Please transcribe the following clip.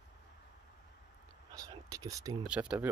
Was für ein dickes Ding. Der Chef, der will.